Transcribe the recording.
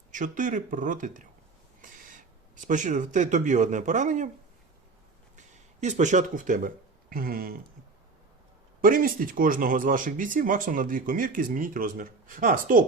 4 проти 3. Тобі одне поранення. І спочатку в тебе. Перемістіть кожного з ваших бійців максимум на дві комірки, змініть розмір. А, стоп!